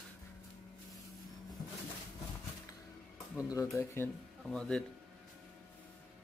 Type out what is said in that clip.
বন্ধুরা দেখেন আমাদের।